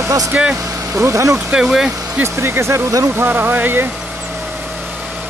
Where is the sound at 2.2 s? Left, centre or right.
Right.